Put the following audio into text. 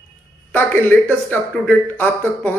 ताकि latest up to date आप तक पहुंच।